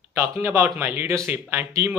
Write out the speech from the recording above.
Talking about my leadership and teamwork.